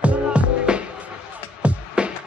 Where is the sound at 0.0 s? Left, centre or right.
Right.